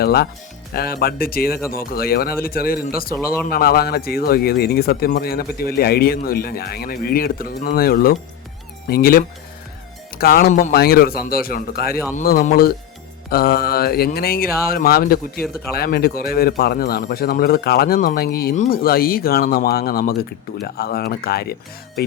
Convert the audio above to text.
Bud ചെയ്തൊക്കെ നോക്കുക. ഇവനതിൽ ചെറിയൊരു ഇൻട്രസ്റ്റ് ഉള്ളതുകൊണ്ടാണ് അതങ്ങനെ ചെയ്ത് നോക്കിയത്. എനിക്ക് സത്യം പറഞ്ഞാൽ അതിനെപ്പറ്റി വലിയ ഐഡിയ ഒന്നുമില്ല. ഞാൻ ഇങ്ങനെ വീഡിയോ എടുത്തിടുന്നതേ ഉള്ളൂ. എങ്കിലും കാണുമ്പം ഭയങ്കര ഒരു സന്തോഷമുണ്ട്. കാര്യം അന്ന് നമ്മൾ എങ്ങനെയെങ്കിലും ആ ഒരു മാവിന്റെ കുറ്റിയെടുത്ത് കളയാൻ വേണ്ടി കുറേ പേര് പറഞ്ഞതാണ്. പക്ഷേ നമ്മളെടുത്ത് കളഞ്ഞെന്നുണ്ടെങ്കിൽ ഇന്ന് ഇതാ ഈ കാണുന്ന മാങ്ങ നമുക്ക് കിട്ടൂല. അതാണ് കാര്യം. അപ്പോൾ.